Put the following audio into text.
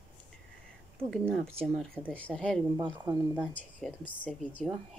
Bugün ne yapacağım arkadaşlar? Her gün balkonumdan çekiyordum size video.